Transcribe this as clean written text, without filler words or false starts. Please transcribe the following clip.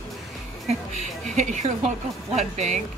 Hit your local blood bank.